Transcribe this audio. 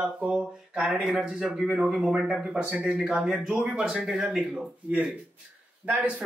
आपको, kinetic energy जब given होगी, मोमेंटम की परसेंटेज निकालनी है, जो भी परसेंटेज है लिख लो, ये that is.